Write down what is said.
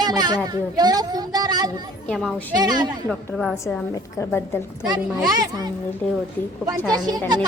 मजा आली होती. एवढं सुंदर आज या मावशीने डॉक्टर बाबासाहेब आंबेडकरबद्दल थोडी माहिती सांगितली होती. खूप छान त्यांनी.